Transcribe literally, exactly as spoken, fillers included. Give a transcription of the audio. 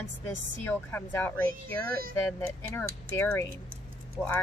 Once this seal comes out right here, then the inner bearing will